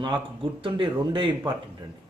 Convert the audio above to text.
నాకు గుర్తుండి రెండే ఇంపార్టెంట్ అండి.